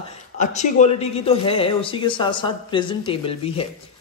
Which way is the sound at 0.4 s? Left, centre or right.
Left.